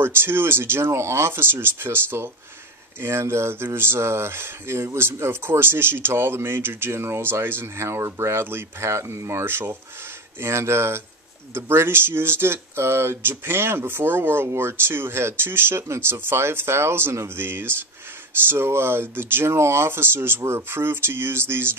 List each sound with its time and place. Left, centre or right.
0.0 s speech: right